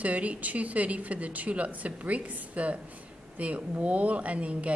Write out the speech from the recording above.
230 for the two lots of bricks, the wall and the